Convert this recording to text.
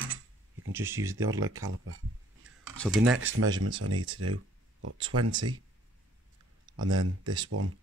You can just use the Oddlo caliper. So the next measurements I need to do, got 20, and then this one,